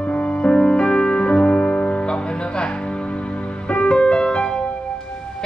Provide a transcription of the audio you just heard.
Cộng thêm nữa cả.